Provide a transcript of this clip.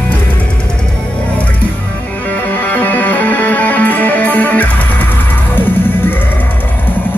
(no speech)